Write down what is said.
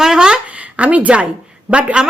হয় আমি যাই, বাট আমার।